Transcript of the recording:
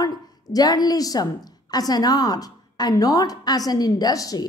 Journalism as an art and not as an industry.